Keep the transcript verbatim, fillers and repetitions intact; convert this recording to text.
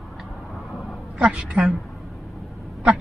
Dash cam.